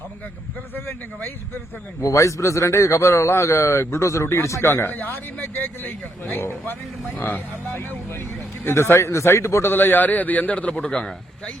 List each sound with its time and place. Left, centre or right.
2.0 s a man's voice: left
9.7 s a man's voice: left; by 11.5 s centre